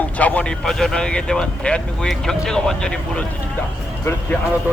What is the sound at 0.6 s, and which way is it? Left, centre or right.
Speech, centre.